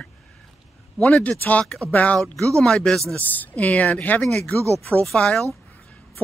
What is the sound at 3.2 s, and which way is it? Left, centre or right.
Speech, left.